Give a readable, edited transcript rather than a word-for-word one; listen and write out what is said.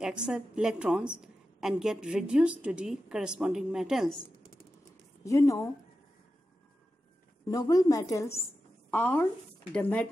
Accept electrons and get reduced to the corresponding metals. You know, noble metals are the